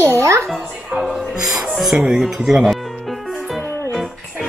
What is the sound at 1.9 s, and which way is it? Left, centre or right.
Speech, centre.